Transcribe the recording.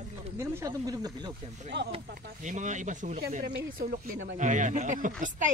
Hindi na masyadong bilog na bilog, siyempre. Oo. May mga ibang sulok din. Siyempre may sulok din naman yun. Ayan. Oh. Style.